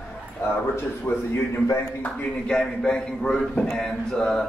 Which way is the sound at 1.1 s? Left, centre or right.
Left.